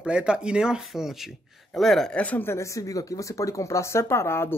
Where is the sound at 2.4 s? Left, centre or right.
Left.